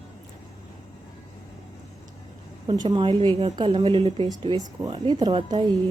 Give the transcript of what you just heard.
కొంచెం ఆయిల్ వేగాక అల్లం వెల్లుల్లి పేస్ట్ వేసుకోవాలి. తర్వాత ఈ